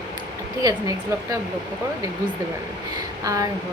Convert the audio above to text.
ঠিক আছে, নেক্সট ব্লগটা লক্ষ্য করো, দেখ বুঝতে পারবে। আর।